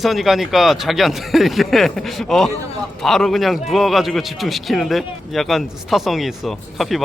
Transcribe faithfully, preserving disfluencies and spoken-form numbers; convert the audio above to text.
선이 가니까 자기한테 이게 어 바로 그냥 누워가지고 집중시키는데 약간 스타성이 있어, 카피바.